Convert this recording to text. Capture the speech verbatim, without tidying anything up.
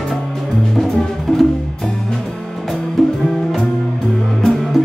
(no speech)